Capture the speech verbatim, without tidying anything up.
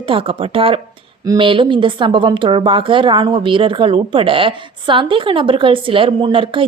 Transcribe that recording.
தாக்கப்பட்டார். மேலும் இந்த சம்பவம் தொடர்பாக ராணுவ வீரர்கள் உட்பட சந்தேக நபர்கள் சிலர் முன்னர் கைது.